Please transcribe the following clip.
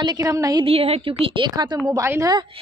लेकिन हम नहीं लिए हैं क्योंकि एक हाथ में मोबाइल है।